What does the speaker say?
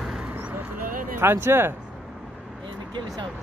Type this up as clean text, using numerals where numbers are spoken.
Sotilaveradi. Qancha? Endi kelishamiz.